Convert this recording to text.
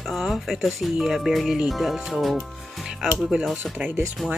Off, ito si Barely Legal. So, we will also try this one.